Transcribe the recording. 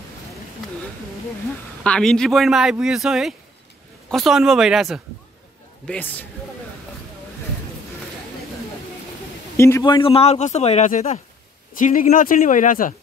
हामी इन्ट्री पोइन्टमा आइपुगेछौँ है। कस्तो अनुभव भइरहेछ? बेस्ट। इन्ट्री पोइन्टको माहौल कस्तो भइरहेछ यता? छिर्ने कि नछिर्ने भइरहेछ?